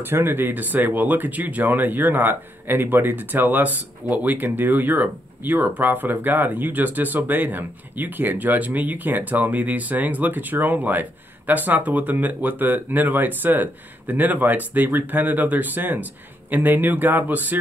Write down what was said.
Opportunity to say, well, look at you, Jonah. You're not anybody to tell us what we can do. You're a prophet of God, and you just disobeyed him. You can't judge me. You can't tell me these things. Look at your own life. That's not what the Ninevites said. The Ninevites, they repented of their sins, and they knew God was serious.